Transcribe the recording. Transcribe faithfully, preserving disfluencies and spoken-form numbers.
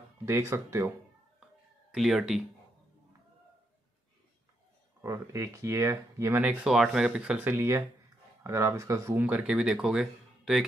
देख सकते हो क्लियरिटी। और एक ये है, ये मैंने एक सौ आठ मेगापिक्सल से ली है। अगर आप इसका जूम करके भी देखोगे तो एक।